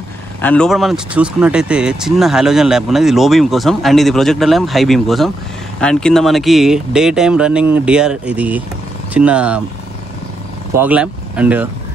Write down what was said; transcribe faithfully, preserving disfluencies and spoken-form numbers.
And లోపల మనం చూసుకున్నట్టయితే చిన్న హాలోజన్ ల్యాంప్ ఉన్నది, ఇది లో బీమ్ కోసం. అండ్ ఇది projector lamp high beam కోసం. అండ్ కింద మనకి day time running DR, ఇది చిన్న fog lamp. And.